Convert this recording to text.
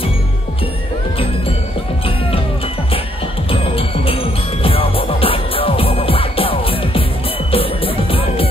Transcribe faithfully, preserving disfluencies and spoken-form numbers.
(no speech)